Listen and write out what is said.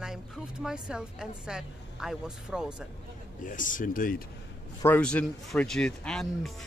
I improved myself and said I was frozen. Yes, indeed. Frozen, frigid and